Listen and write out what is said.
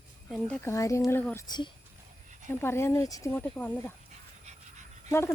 എന്റെ കാര്യങ്ങൾ കുറച്ച് ഞാൻ പറയാമെന്ന് വെച്ചിട്ട് ഇങ്ങോട്ടേക്ക് വന്നതാ. നടക്ക്.